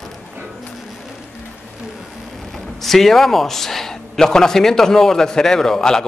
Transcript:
Si llevamos los conocimientos nuevos del cerebro a la